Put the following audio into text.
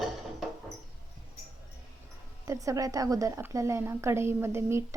तर सगळ्यात अगोदर आपल्याला आहे ना कढईमध्ये मीठ.